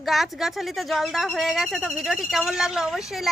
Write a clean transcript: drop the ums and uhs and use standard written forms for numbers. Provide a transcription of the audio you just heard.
গাছ গাছালিতে জল দেওয়া হয়ে গেছে। তো ভিডিওটি কেমন লাগলো অবশ্যই।